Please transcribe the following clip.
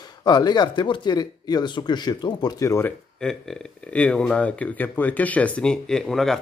Allora, le carte portiere, io adesso qui ho scelto un portierone e una che è Szczesny e una carta.